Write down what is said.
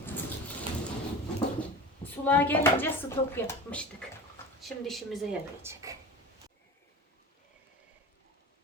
Suluğa gelince stok yapmıştık. Şimdi işimize yarayacak.